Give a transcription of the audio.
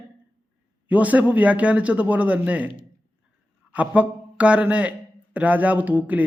യോസേഫ് വ്യാഖ്യാനിച്ചതുപോലെ തന്നെ അപ്പക്കാരനെ രാജാവ്.